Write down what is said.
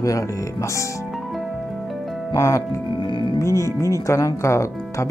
べられます。まあ、ミニかなんか食